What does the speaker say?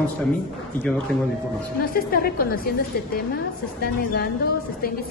Consta a mí y yo no tengo la información. ¿No se está reconociendo este tema? ¿Se está negando? ¿Se está